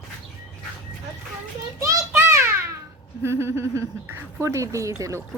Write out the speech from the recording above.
ขอบคุณพี่พี่ค่ะ พูดดีๆสิลูก